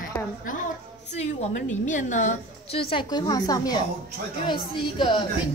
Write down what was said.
然后至于我们里面呢，就是在规划上面，因为是一个运。